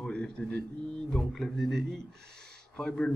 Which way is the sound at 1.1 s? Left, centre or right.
Centre.